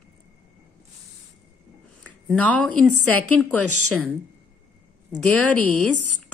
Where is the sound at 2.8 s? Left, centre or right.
Right.